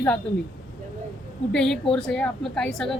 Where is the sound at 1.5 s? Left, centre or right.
Centre.